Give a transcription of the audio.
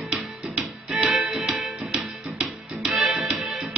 (no speech)